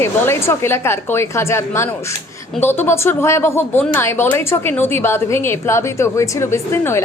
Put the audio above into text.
বলাইচক এলাকার কয়েক হাজার মানুষ। গত বছর ভয়াবহ বন্যায় বলাইচকে নদী বাঁধ ভেঙে প্লাবিত হয়েছিল বিস্তীর্ণ।